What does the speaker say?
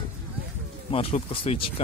Маршрутка стоїть, чекає.